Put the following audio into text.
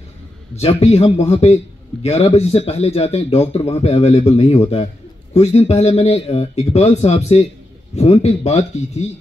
जब भी हम वहाँ पे 11 बजे से पहले जाते हैं, डॉक्टर वहाँ पे अवेलेबल नहीं होता है। कुछ दिन पहले मैंने इकबाल साहब से फ़ोन पे एक बात की थी।